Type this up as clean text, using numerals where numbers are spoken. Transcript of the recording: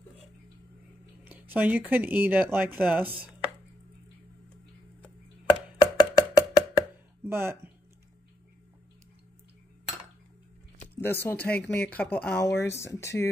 So you could eat it like this, but this will take me a couple hours to